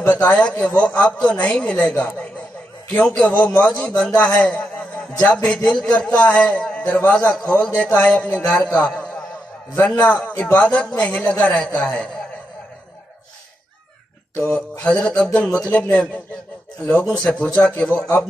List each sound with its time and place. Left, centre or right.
0.0 s a man's voice: centre
2.0 s a sound: centre
3.2 s a man's voice: centre
14.4 s a man's voice: centre